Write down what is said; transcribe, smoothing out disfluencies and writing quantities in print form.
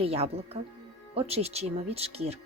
Яблука очищуємо від шкірки.